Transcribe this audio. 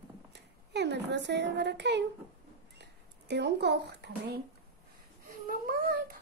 É, mas você agora caiu. Tem um gorro também. Mamãe.